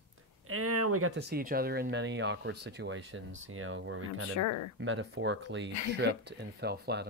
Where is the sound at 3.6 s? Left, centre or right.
Right.